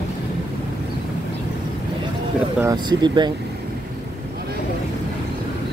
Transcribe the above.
Citibank.